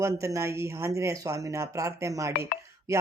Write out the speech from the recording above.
ಭಗವಂತನ ಈ ಆಂಜನೇಯ ಸ್ವಾಮಿನ ಪ್ರಾರ್ಥನೆ ಮಾಡಿ.